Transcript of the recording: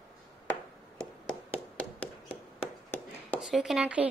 So you can actually